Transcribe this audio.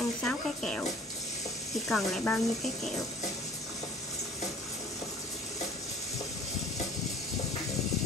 Ăn 6 cái kẹo thì còn lại bao nhiêu cái kẹo?